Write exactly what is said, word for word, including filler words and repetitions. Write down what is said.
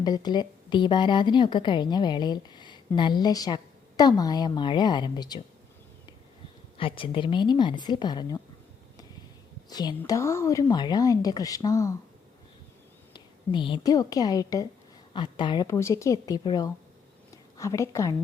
അമ്പലത്തിൽ ദീപാരാധനയൊക്കെ കഴിഞ്ഞ വേളയിൽ നല്ല ശക്തമായ മഴ ആരംഭിച്ചു. അച്ഛൻ തിരുമേനി മനസ്സിൽ പറഞ്ഞു, എന്താ ഒരു മഴ എന്റെ കൃഷ്ണ. നേദ്യമൊക്കെ ആയിട്ട് അത്താഴപൂജയ്ക്ക് എത്തിയപ്പോഴോ അവിടെ കണ്ണ്.